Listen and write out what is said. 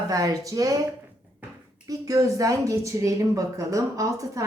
Beraberce bir gözden geçirelim bakalım. 6 tane.